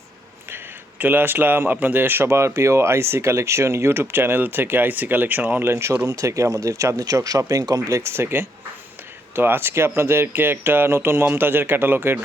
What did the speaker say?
চলে আসলাম আপনাদের সবার প্রিয় আইসি collection YouTube channel থেকে, আইসি collection online showroom থেকে, আমাদের চাঁদনি চক শপিং কমপ্লেক্স থেকে। তো আজকে আপনাদেরকে একটা নতুন মমতাজের ক্যাটালগের।